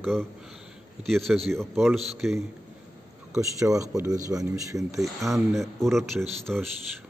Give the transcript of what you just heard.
W diecezji opolskiej, w kościołach pod wezwaniem świętej Anny uroczystość.